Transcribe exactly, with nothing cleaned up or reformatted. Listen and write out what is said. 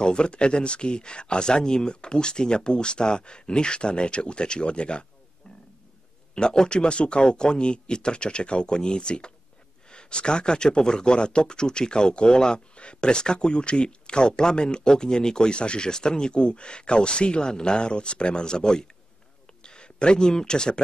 Kao vrt edenski, a za njim pustinja pusta, ništa neće uteći od njega. Na očima su kao konji i trčat će kao konjici. Skakat će povrh gora topčući kao kola, preskakujući kao plamen ognjeni koji sažiže strnjiku, kao silan narod spreman za boj. Pred njim će se